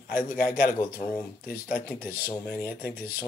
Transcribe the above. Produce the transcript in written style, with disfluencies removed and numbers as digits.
I got to go through them. I think there's so many. I think there's so